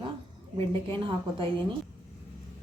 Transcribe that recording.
ಬೆಂಡೆಕಾಯಿನ ಹಾಕೋತಾ ಇದ್ದೀನಿ.